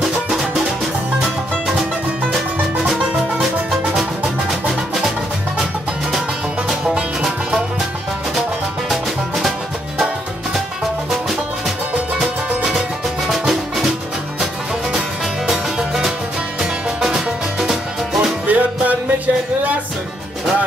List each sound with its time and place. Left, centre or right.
0.0 s music: centre
2.3 s music: centre
4.5 s music: centre
6.7 s music: centre
8.4 s music: centre
11.1 s music: centre
18.5 s music: right